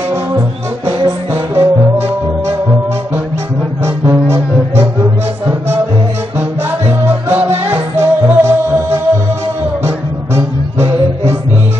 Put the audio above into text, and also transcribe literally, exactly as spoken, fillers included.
Un testigo. No te preocupes, Santa Vez, dame otro beso. Que el testigo.